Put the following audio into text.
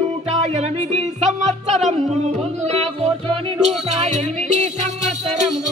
108 సంవత్సరములు. ముందుగా కూర్చొని 108 సంవత్సరములు.